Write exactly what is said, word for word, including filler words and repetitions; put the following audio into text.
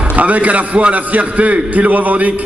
Avec à la fois la fierté qu'il revendique.